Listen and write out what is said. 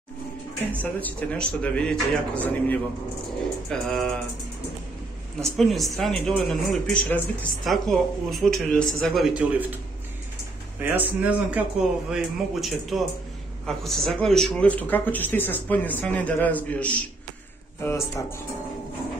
E, sada ćete nešto da vidite jako zanimljivo. Na spoljnoj strani dole na nuli piše razbiti staklo u slučaju da se zaglavite u liftu. Pa ja sad ne znam kako moguće to, ako se zaglaviš u liftu, kako ćeš ti sa spoljne strane da razbiješ staklo?